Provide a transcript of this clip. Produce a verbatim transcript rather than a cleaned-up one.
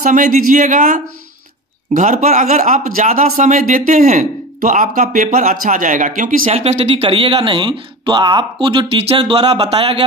समय दीजिएगा। घर पर अगर आप ज़्यादा समय देते हैं तो आपका पेपर अच्छा जाएगा, क्योंकि सेल्फ स्टडी करिएगा नहीं तो आपको जो टीचर द्वारा बताया गया।